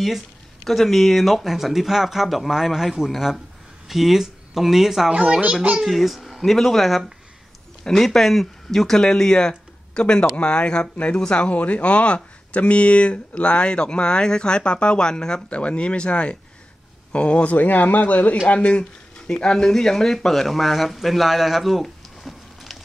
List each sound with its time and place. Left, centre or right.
0.7 s a child's voice: centre
6.4 s speech: centre
8.9 s speech: left
9.5 s a sound: left
10.4 s speech: left
11.5 s speech: left
15.5 s speech: left
17.5 s speech: left
18.5 s speech: left
19.1 s speech: left; by 21.8 s centre
21.8 s a sound: centre